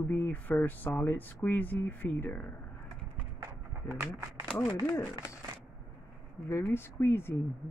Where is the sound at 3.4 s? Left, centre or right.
Right.